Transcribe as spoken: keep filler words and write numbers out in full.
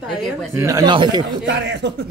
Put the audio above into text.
Es que, pues, sí, no, no,